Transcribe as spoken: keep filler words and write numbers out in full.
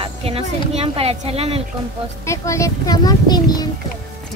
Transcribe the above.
Que no servían para echarla en el compost. Recolectamos pimientos.